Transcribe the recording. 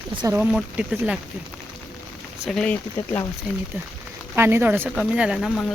सर्व मोठ तिथंच लागतील सगळे, तिथंच लावायचं आहे. इथं पाणी थोडंसं कमी झालं ना मग.